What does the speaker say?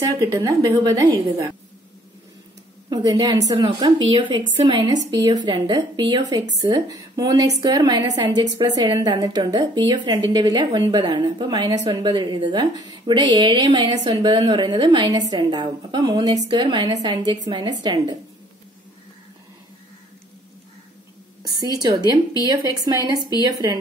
കിട്ടുന്ന ബഹുപദം എഴുതുക. നമുക്കിതിന്റെ ആൻസർ നോക്കാം. P of x minus P of 2. P of x 3x² minus 5x plus 7 തന്നിട്ടുണ്ട്. P of 2-ന്റെ വില 9 ആണ്. അപ്പൊ -9 എഴുതുക. ഇവിടെ 7 മൈനസ് 9 എന്ന് പറയുന്നത് -2 ആവും. അപ്പൊ 3x² minus 5x minus 2. C ചോദ്യം, P of x minus P of 2.